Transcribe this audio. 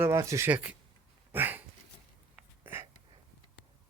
Zobaczysz, jak.